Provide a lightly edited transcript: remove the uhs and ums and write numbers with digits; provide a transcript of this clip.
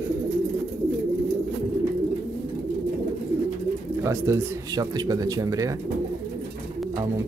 Astăzi, 17 decembrie, am un